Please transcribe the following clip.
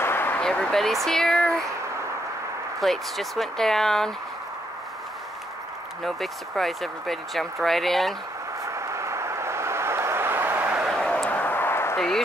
Everybody's here. Plates just went down. No big surprise, everybody jumped right in. They're